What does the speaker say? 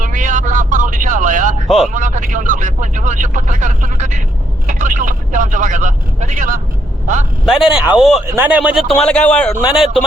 तुम्ही आपला परवा दिवशी आला या. हो. मुलाखत घेऊन जातोय. 25 वर्ष पत्रकार, तुम्ही कधी प्रश्न उपस्थित केला आमच्या भागाचा? कधी केला हा? नाही नाही नाही अहो, नाही नाही, म्हणजे तुम्हाला काय नाही नाही तुम्हाला.